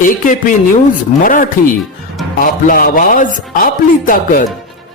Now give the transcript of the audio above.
AKP news Marathi, आपला आवाज आपली ताकद.